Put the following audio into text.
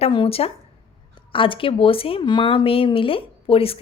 মোচা আজকে বসে মা মেয়ে মিলে পরিষ্কার।